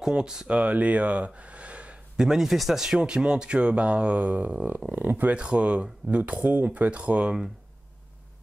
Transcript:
Compte des manifestations qui montrent que on peut être de trop, on peut être.